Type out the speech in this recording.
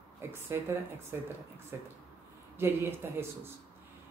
Etcétera, etcétera, etcétera. Y allí está Jesús.